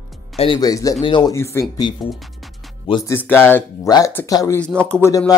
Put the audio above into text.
Anyways, let me know what you think, people. Was this guy right to carry his knocker with him like